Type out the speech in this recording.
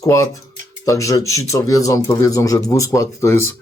Także ci, co wiedzą, to wiedzą, że dwuskład to jest